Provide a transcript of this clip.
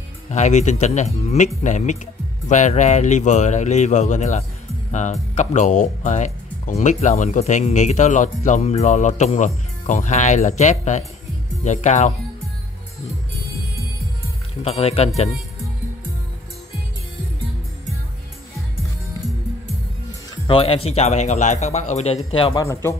Hai vi tinh chỉnh này, mic này, mic vera level, level có nghĩa là cấp độ đấy. Còn mic là mình có thể nghĩ tới lo trung rồi. Còn hai là chép đấy, giải cao. Chúng ta có thể canh chỉnh. Rồi em xin chào và hẹn gặp lại các bác ở video tiếp theo. Bác nào chốt.